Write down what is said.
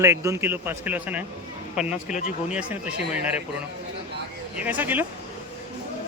1-2 kilo, 5 kilo असं नाही, 50 किलोची गोणी असते ना, तशी मिळणार आहे पूर्ण. हे कैसा किलो?